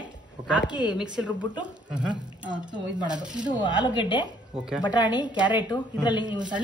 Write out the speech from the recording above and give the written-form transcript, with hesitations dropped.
ಹಾಕಿ ಮಿಕ್ಸಿಲಿ ರುಬ್ಬಿಟ್ಟು ಇದು ಮಾಡೋದು. ಇದು ಆಲೂಗೆಡ್ಡೆ, ಬಟಾಣಿ, ಕ್ಯಾರೆಟು. ಇದರಲ್ಲಿ ನೀವು ಸಣ್ಣ.